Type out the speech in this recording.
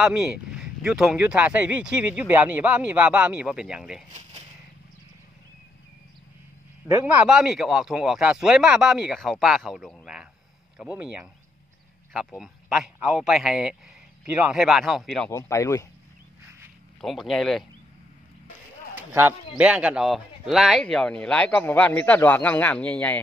าวมีอยู่ท่งอยู่ท่าใช้ชีวิตอยู่แบบนี้ บ่าวมีว่าบ่าวมีบ่เป็นหยังเด้ เดิกมาบ่าวมีก็ออกท่งออกท่า สวยมาบ่าวมีก็เข้าป่าเข้าดงนะ ก็บ่มีหยัง ครับผม ไป เอาไปให้พี่น้องไทบ้านเฮา พี่น้องผม ไปลุย ถุงบักใหญ่เลย ครับ แบ่งกันเอา หลายเที่ยวนี่ หลายกว่าเมื่อวาน มีแต่ดอกงามๆ ใหญ่ๆ